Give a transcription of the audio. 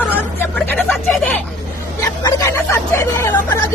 ఎప్పటికైనా సచ్చేదే, ఎప్పటికైనా సచ్చేదే. ఒకరోజు.